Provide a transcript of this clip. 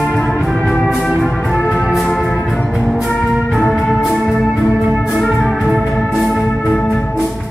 (no speech)